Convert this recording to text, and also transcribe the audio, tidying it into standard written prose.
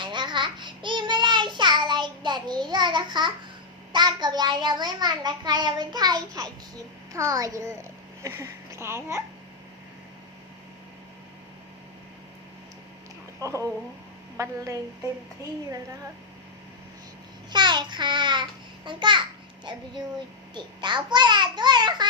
นะคะนี่ไม่ได้ใช้อะไรแบบนี้เลยนะคะ ตากับยายยังไม่มานะคะยังไม่ได้ถ่ายคลิปพ่อเลย ใช่ค่ะ โอ้โห บรรเลงเต็มที่เลยนะคะ ใช่ค่ะมันก็จะไปดูติดตามพวกเราด้วยนะคะ